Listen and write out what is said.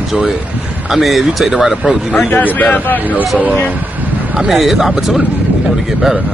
Enjoy it. I mean, if you take the right approach, you know, you're going to get better, you know, so, I mean, it's opportunity, you know, to get better.